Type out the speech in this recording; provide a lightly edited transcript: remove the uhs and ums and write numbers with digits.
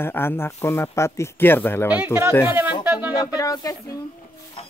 Anda con la pata izquierda se levantó usted. Creo que se levantó con la Yo creo que sí.